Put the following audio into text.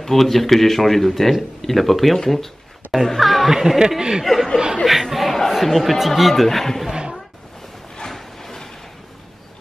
Pour dire que j'ai changé d'hôtel, il n'a pas pris en compte. C'est mon petit guide.